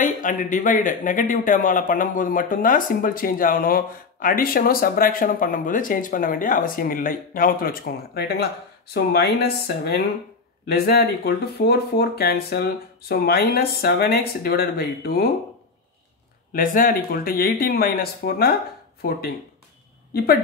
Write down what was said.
And divide negative டேர்மால் பண்ணும்போது மட்டும்தான் simple change ஆகணும். அடிஷனும் சப்ராக்ஷனும் பண்ணும்போது சேஞ்ச் பண்ண வேண்டிய அவசியம் இல்லை, ஞாபகத்தில் வச்சுக்கோங்க, ரைட்டுங்களா? So minus 7 less than equal to 4 4 cancel. So minus 7x divided by 2 less than equal to 18 minus 4னா 14. இப்போ.